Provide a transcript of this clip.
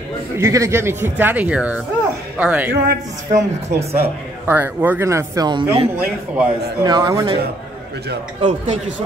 You're gonna get me kicked out of here. All right. You don't have to film close up. All right, we're gonna film. Film lengthwise, though. No, I want to. Good job. Oh, thank you so